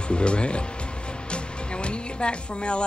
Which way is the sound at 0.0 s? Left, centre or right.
Left.